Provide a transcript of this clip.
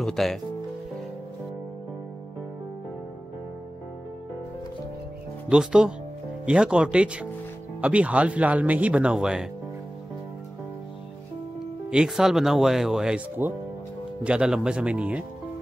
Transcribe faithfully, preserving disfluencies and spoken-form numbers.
होता है। दोस्तों, यह कॉटेज अभी हाल फिलहाल में ही बना हुआ है, एक साल बना हुआ है वो है इसको, ज़्यादा लंबा समय नहीं है।